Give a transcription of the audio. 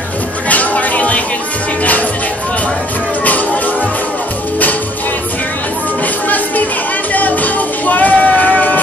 We're gonna party like it's 2012. You guys hear us? This must be the end of the world.